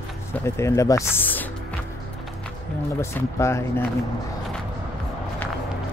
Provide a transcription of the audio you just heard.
So ito yung labas. Yung labas ng bahay namin.